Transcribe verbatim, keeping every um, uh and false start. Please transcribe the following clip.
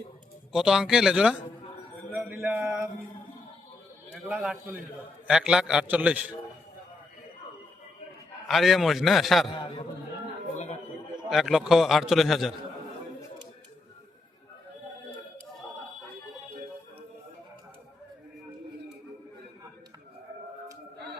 কত আঙ্কেল এজোড়া? এক লাখ আটচল্লিশ। আরিয়া মহিষ না সার? এক লক্ষ আটচল্লিশ হাজার।